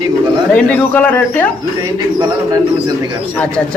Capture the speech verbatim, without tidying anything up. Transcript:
Indigo colour. Indigo colour এটা। দুইটা Indigo colour, আমরা ইন্ডোনেশিয়া থেকে আসছে। আচ্ছা আচ্ছা।